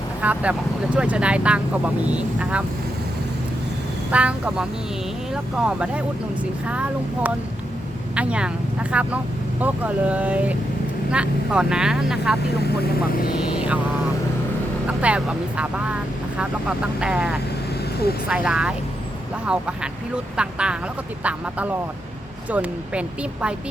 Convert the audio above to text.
นะครับ แต่บ่ฮู้จะจ้วยจาใด ตังค์ก็บ่มีนะครับ ตังค์ก็บ่มี แล้วก็บ่ได้อุดหนุนสินค้าลุงพลอะหยังนะครับเนาะ โอ้ก็เลย ณ ต๋อนนั้นนะครับ ตี้ลุงพลยังบ่มี ตั้งแต่บ่มีฝาบ้านนะครับ แล้วก็ตั้งแต่ถูกใส่ร้าย แล้วเฮาก็หันพิรุธต่างๆ แล้วก็ติดต๋ามมาตลอด จ๋นเป๋นตี้ไปตี้